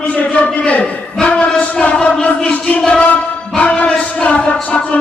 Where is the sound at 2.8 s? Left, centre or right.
Left.